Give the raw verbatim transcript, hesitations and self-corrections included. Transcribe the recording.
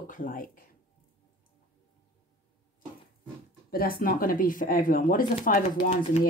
Like. But that's not gonna be for everyone. What is the Five of Wands and the